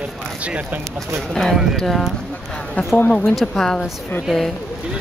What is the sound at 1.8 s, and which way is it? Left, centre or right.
Speech, centre.